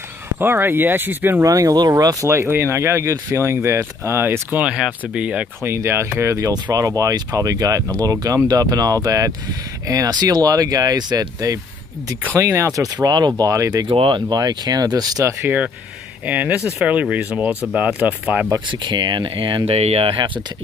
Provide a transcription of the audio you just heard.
All right, yeah, she's been running a little rough lately, and I got a good feeling that it's going to have to be cleaned out here. The old throttle body's probably gotten a little gummed up and all that. And I see a lot of guys that they clean out their throttle body, they go out and buy a can of this stuff here. And this is fairly reasonable. It's about $5 a can, and they have to.